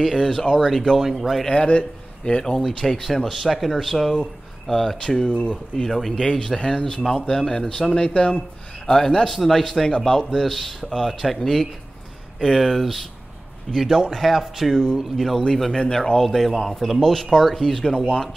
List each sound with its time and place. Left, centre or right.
0.0 s speech: centre
0.9 s speech: centre
1.5 s speech: left; by 4.9 s centre
5.2 s speech: centre
5.9 s speech: centre
8.8 s speech: centre
9.8 s speech: centre
14.1 s speech: centre
15.7 s speech: centre